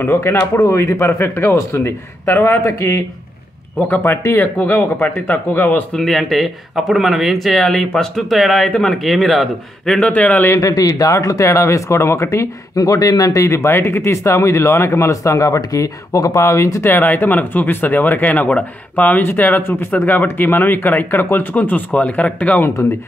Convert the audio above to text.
ఓకేనా? అప్పుడు ఇది పర్ఫెక్ట్గా వస్తుంది. తర్వాతకి ఒక పట్టి ఎక్కువగా ఒక పట్టి తక్కువగా వస్తుంది అంటే అప్పుడు మనం ఏం చేయాలి? ఫస్ట్ తేడా అయితే మనకి ఏమీ రాదు. రెండో తేడాలు ఏంటంటే ఈ డాట్లు తేడా వేసుకోవడం ఒకటి, ఇంకోటి ఏంటంటే ఇది బయటికి తీస్తాము, ఇది లోనకి మలుస్తాం కాబట్టి ఒక పావు ఇంచు తేడా అయితే మనకు చూపిస్తుంది. ఎవరికైనా కూడా పావు ఇంచు తేడా చూపిస్తుంది కాబట్టి మనం ఇక్కడ కొలుచుకొని చూసుకోవాలి, కరెక్ట్గా ఉంటుంది.